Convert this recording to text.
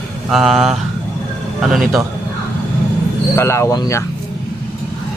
Ano nito? Kalawang niya.